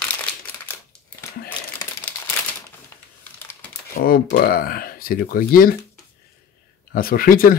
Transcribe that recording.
Опа, силикагель, осушитель.